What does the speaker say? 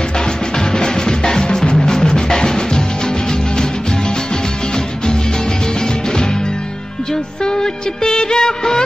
जो सोचते रहो।